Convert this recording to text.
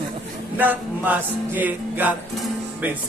Nada más llegar.